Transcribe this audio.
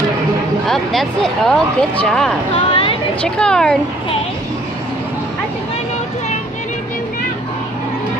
Up, that's it. Oh, good job. Card. Get your card. Okay. I think I know what I'm gonna do now.